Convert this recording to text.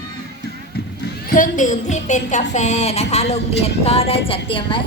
เครื่องดื่มที่เป็นกาแฟนะคะ โรงเรียนก็ได้จัดเตรียมไว้